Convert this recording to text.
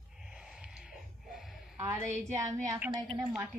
আর এই যে আমি এখন এখানে মাটি।